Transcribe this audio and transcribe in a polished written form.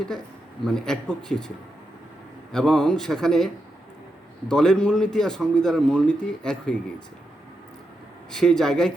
এটা মানে একপক্ষীয় ছিল এবং সেখানে দলের মূলনীতি আর সংবিধানের মূলনীতি এক হয়ে গিয়েছিল। সেই জায়গায়।